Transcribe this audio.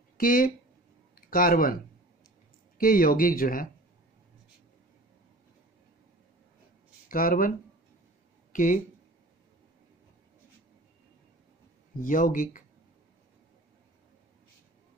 के कार्बन के यौगिक जो है, कार्बन के यौगिक।